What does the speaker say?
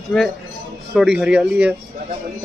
इसमें थोड़ी हरियाली है।